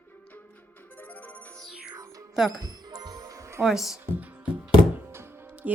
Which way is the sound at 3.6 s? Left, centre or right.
Centre.